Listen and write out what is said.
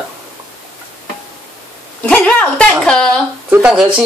你看，这边有蛋壳。这个蛋壳。